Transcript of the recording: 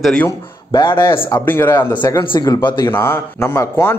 தெரியும், பேடாஸ் அப்படிங்கிற அந்த செகண்ட் சிங்கிள் பார்த்தீங்கன்னா நம்ம குவான்.